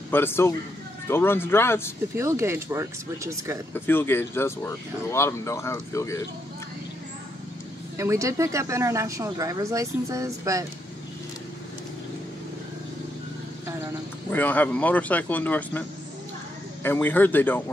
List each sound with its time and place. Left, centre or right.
0.1 s speech: centre
2.1 s speech: centre
3.7 s speech: centre
8.0 s speech: centre
14.3 s speech: centre
16.8 s speech: centre